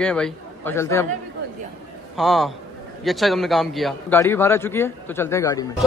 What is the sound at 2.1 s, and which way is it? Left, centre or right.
A man's voice, centre.